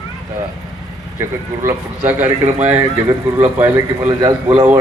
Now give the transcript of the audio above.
आता जगद्गुरूला पुढचा कार्यक्रम आहे. जगद्गुरूला पाहिलं की मला जास्त बोलावं.